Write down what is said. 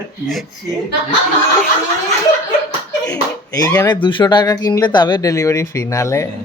এইখানে 200 টাকা কিনলে তবে ডেলিভারি ফ্রি, নালে।